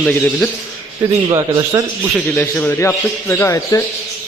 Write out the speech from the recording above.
Da gidebilir. Dediğim gibi arkadaşlar, bu şekilde eşlemeleri yaptık ve gayet de